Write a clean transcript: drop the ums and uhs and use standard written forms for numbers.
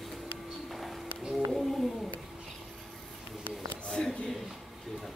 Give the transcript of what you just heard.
おお。すげえ。すげえ。